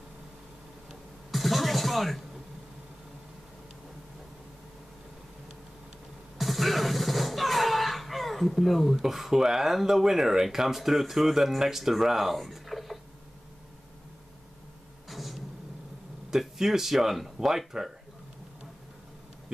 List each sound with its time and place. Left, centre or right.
1.3 s music: centre
6.3 s speech: centre
15.0 s a sound: centre
16.3 s speech: centre